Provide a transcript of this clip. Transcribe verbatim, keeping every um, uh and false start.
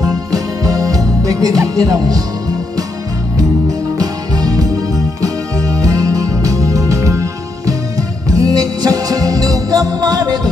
백대리 이제 나오시. 내 청춘 누가 말해도.